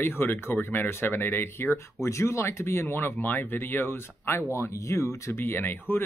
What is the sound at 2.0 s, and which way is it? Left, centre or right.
Speech, left.